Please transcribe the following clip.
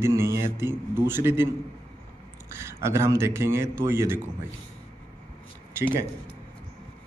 दिन नहीं आती। दूसरे दिन अगर हम देखेंगे तो ये देखो भाई, ठीक है।